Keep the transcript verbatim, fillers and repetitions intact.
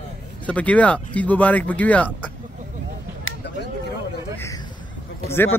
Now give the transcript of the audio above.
څه پکې ویا؟ عید مبارک پکې ویا. زه په.